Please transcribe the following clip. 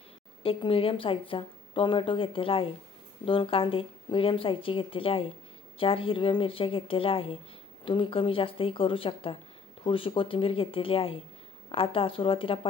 एक मीडियम साईजचा टोमॅटो घेतलेला आहे. 2 कांदे मीडियम साईजचे घेतलेले आहे. 4 हिरव्या मिरच्या घेतलेल्या आहे. तुम्ही कमी जास्तही करू शकता. थोडीशी कोथिंबीर घेतलेली आहे. आता सुरुवातीला.